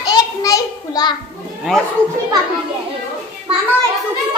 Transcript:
एक नहीं फुला, वो सूखी पापड़ी है। मामा, एक सूखी।